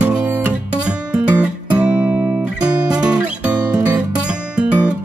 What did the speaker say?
(no speech)